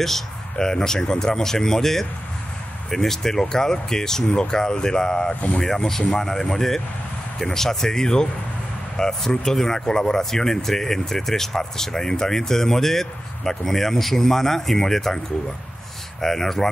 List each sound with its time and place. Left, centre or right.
0.0 s speech: centre
16.2 s speech: centre